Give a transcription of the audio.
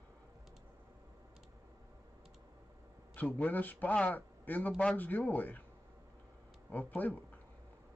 To win a spot in the box giveaway of Playbook.